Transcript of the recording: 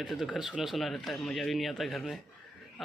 तो घर सुना सुना रहता है, मज़ा भी नहीं आता घर में।